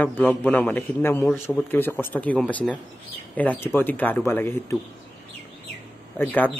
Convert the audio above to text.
Blog বনাওঁ মানে সেইদিনা মোৰ চবতকৈ বেছি কষ্ট কি গম পাইছি না? এই ৰাতিপুৱা উঠি গা ধুব লাগে, সেইটো গাত।